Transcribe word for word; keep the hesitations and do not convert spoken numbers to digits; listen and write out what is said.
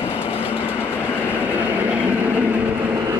(no speech)